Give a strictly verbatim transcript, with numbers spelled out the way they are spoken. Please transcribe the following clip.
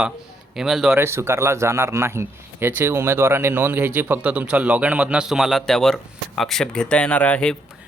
ईमेलद्वारे स्वीकारला जाणार नाही, याची उमेदवारांनी नोंद घ्यायची. फक्त तुमच्या लॉग इनमधनंच तुम्हाला त्यावर आक्षेप घेता येणार आहे.